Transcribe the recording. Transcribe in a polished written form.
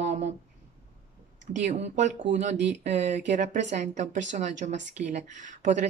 Uomo, di un qualcuno che rappresenta un personaggio maschile. Potrà